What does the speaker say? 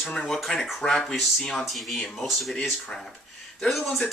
Determine what kind of crap we see on TV, and most of it is crap. They're the ones that